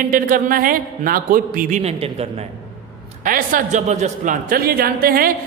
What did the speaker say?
Maintain करना है ना कोई पीबी मेंटेन करना है। ऐसा जबरदस्त प्लान। चलिए जानते हैं।